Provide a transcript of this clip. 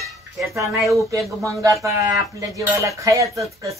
त्याचा नाही उपयोग. मग आता आपल्या जीवाला खायचंच कसं.